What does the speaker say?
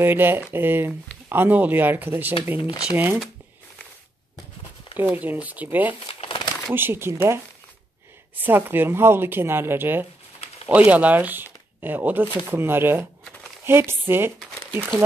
Böyle anı oluyor arkadaşlar benim için. Gördüğünüz gibi bu şekilde saklıyorum. Havlu kenarları, oyalar, oda takımları hepsi bir.